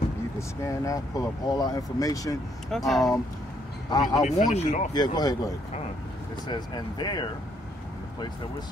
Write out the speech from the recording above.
You can scan that, pull up all our information. Okay. I warn you. Yeah, go ahead, go ahead. It says, and there, in the place that we're